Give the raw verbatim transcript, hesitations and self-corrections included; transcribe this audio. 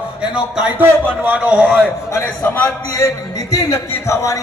એનો કાયદો બનવાનો હોય અને સમાજની એક નીતિ નક્કી થવાની.